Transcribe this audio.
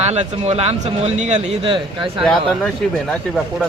मालाचं मोल, आमचं मोल निघालं इथं काय ते आता सांगावं. नशीब आहे, नशीब आहे पुढं.